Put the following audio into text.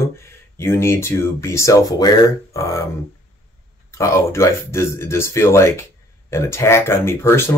You need to be self-aware. Does this feel like an attack on me personally?